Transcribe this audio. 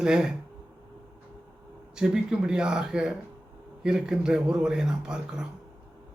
ஜெபிக்கும்படியாக இருக்கின்ற ஒருவரை நாம் பார்க்கிறோம்.